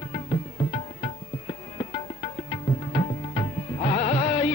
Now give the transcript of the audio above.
(no speech)